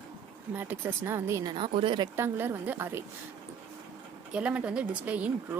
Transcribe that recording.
மேட்ரிக்ஸஸ்னால் வந்து என்னென்னா ஒரு ரெக்டாங்குலர் வந்து அரே எலமெண்ட் வந்து டிஸ்பிளே இன் ரோ.